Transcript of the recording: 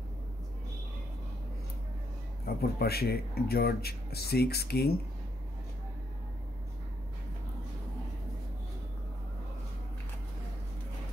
অপর পাশে George six king.